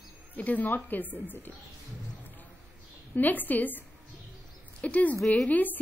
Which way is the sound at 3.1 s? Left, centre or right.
Left.